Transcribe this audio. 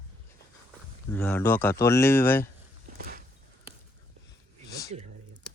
ડોકા તોડ લેવી ભાઈ.